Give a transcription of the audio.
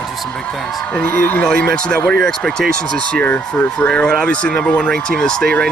Do some big things. And you mentioned that. What are your expectations this year for Arrowhead? Obviously, the number one ranked team in the state right